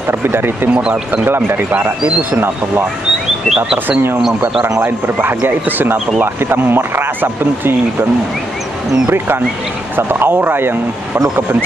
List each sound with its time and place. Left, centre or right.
0.2 s speech: right
1.7 s speech: right
2.3 s speech: right
3.5 s speech: centre
4.8 s speech: right
9.9 s speech: right